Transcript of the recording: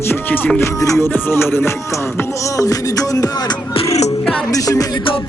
Şirketim giydiriyordu zoları Nike'tan. Bunu al yeni gönder. Kardeşim helikopter.